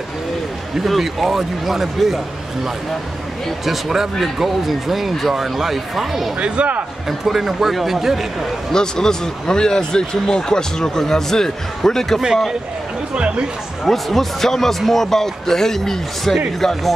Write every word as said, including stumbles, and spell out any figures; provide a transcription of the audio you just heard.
You can be all you want to be in life. Just whatever your goals and dreams are in life, follow them. And put in the work to get it. Listen, listen, let me ask Zig two more questions real quick. Now, Zig, where they can find... What's, what's, tell us more about the Hate Me segment you got going.